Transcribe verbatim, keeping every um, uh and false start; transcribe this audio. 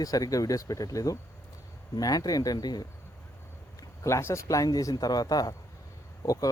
సరిగ్గా వీడియోస్ పెట్టట్లేదు. మ్యాటర్ ఏంటంటే, క్లాసెస్ ప్లాన్ చేసిన తర్వాత ఒక.